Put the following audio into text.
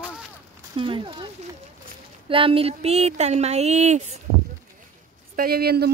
La milpita, el maíz. Está lloviendo.